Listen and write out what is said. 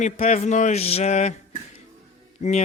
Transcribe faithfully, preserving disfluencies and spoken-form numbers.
Pewność, że nie.